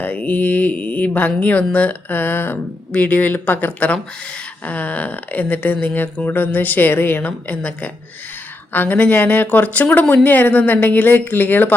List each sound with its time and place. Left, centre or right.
0.0 s speech: left